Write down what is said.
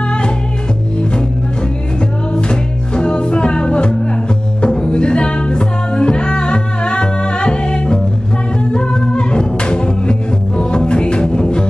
In my dreams, your face will flower through the darkness of the night, like a light for me, for me.